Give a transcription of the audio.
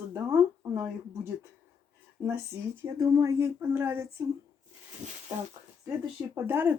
Сюда она их будет носить, я думаю, ей понравится. Так, следующий подарок.